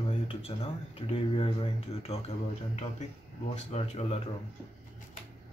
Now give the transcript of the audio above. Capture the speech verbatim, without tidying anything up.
My YouTube channel. Today we are going to talk about a topic, box virtual data room.